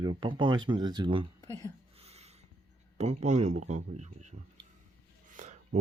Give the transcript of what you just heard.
빵빵하십니다 지금. 빵빵해 뭐가 그죠.